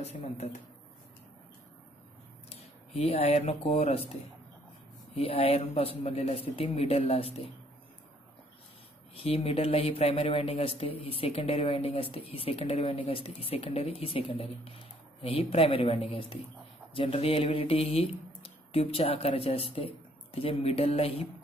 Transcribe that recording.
असे म्हणतात. ही iron core असते, ही आयर्नपासून बनलेली असते, ती मिडलला असते. ही मिडलला ही प्रायमरी वाइंडिंग असते, ही सेकंडरी वाइंडिंग असते, ही सेकंडरी वाइंडिंग असते, ही सेकंडरी, ही सेकंडरी आणि ही प्रायमरी वाइंडिंग असते. जनरली LVDT ही ट्यूबच्या आकाराची असते, त्याच्या मिडलला ही.